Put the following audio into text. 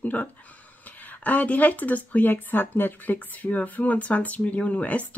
Dort. Die Rechte des Projekts hat Netflix für 25 Millionen US-Dollar.